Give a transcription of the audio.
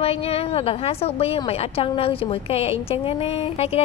វិញណាដល់ថាស៊ូប៊ីមិនអត់ចង់នៅជាមួយគេអីចឹងណាហើយគេ។